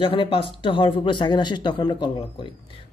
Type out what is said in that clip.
যখন এই পাঁচটা হরফ উপরে সাকিন আসে তখন আমরা কলকলা করি।